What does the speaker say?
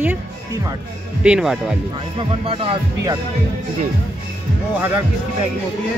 ये 3 वाट। 3 वाट वाली। हाँ, इसमें 1 वाट भी आती है जी। वो 1000 पीस की पैकिंग होती है।